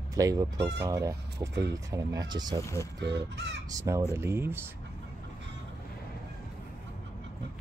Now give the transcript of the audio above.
Flavor profile that hopefully kind of matches up with the smell of the leaves.